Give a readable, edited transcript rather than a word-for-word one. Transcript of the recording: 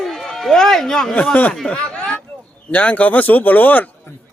โอ้ย ย่องอยู่ว่าหั่น ย่างเข้ามาสูบบ่โลด